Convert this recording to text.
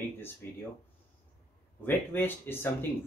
Make this video. Wet waste is something